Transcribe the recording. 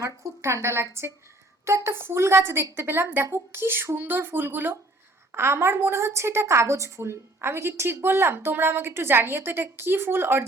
আমার খুব ঠান্ডা লাগছে। তো একটা ফুল গাছ দেখতে পেলাম, দেখো কি সুন্দর ফুলগুলো। আমার মনে হচ্ছে এটা কাগজ ফুল। আমি কি ঠিক বললাম? তোমরা আমাকে একটু জানিয়ে তো এটা কি ফুল।